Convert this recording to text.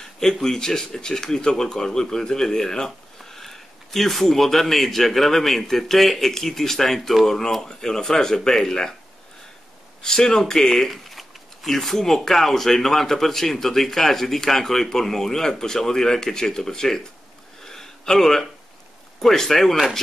E qui c'è scritto qualcosa, voi potete vedere, no? Il fumo danneggia gravemente te e chi ti sta intorno. È una frase bella. Se non che il fumo causa il 90% dei casi di cancro ai polmoni, possiamo dire anche il 100%. Allora, questa è una